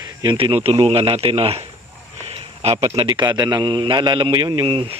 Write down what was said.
Yung tinutulungan natin na 4 na dekada ng, naalala mo yun, yung